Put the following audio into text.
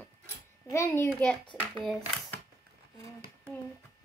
Then you get this.